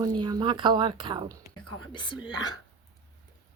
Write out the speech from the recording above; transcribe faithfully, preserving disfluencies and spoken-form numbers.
মা খাও আর খাও। খাও, বিসমিল্লাহ।